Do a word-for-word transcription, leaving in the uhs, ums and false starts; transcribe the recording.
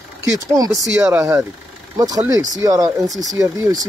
كي تقوم بالسيارة هذه ما تخليك سيارة ان سي سي ار دي.